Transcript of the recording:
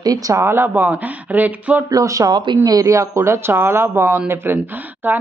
చాలా బాగుంది. Red ఫోర్ట్లో shopping area కూడా చాలా బాగుంది ఫ్రెండ్స్. కానీ.